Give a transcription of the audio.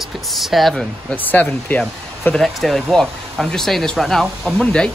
7 p.m. for the next daily vlog. I'm just saying this right now, on Monday,